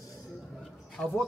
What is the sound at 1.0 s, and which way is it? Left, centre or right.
Speech, centre.